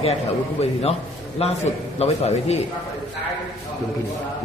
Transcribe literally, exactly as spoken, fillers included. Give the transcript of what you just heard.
แก้ไขอาวุธคู่ไปทีเนาะล่าสุดเราไปต่อยไว้ที่ ลุมพินี